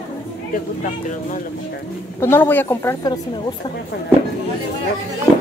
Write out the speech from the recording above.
Te gusta, pero no lo compras. Pues no lo voy a comprar, pero sí me gusta.